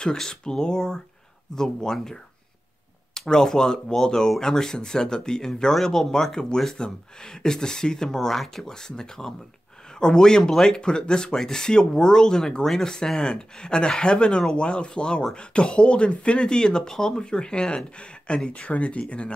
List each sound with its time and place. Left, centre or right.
0.0 s speech: centre
3.2 s speech: centre
5.8 s speech: centre
10.8 s speech: left